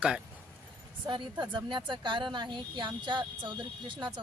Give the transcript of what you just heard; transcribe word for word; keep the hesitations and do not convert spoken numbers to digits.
काय? सर, इथं जमण्याचं कारण आहे की आमच्या चौधरी कृष्णा.